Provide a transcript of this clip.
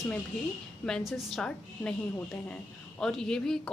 में भी menses start नहीं होते हैं और ये भी।